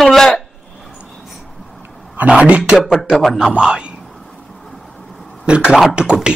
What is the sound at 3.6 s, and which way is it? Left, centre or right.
Speech, right.